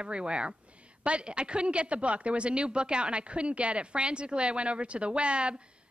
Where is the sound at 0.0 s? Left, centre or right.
Right.